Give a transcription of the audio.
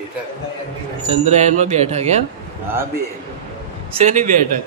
ચંદ્રયાનમાં બેઠક એમ? હા બે. શેની બેઠક?